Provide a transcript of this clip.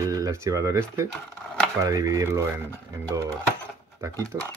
El archivador este para dividirlo en dos taquitos.